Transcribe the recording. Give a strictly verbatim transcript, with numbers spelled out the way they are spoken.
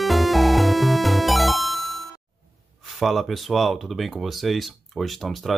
Fala pessoal, tudo bem com vocês? Hoje estamos trazendo